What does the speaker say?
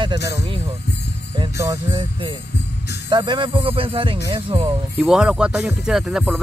De tener un hijo. Entonces, tal vez me pongo a pensar en eso. ¿Y vos a los cuántos años quisieras tener por lo